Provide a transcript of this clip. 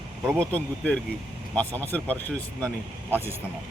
ప్రభుత్వం గుర్తెరిగి మా సమస్యలు పరిష్కరిస్తుందని ఆశిస్తున్నాం.